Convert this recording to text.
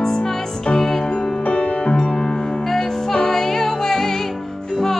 My skin and fly away.